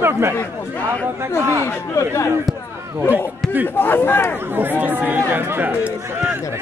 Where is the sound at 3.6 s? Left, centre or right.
Left.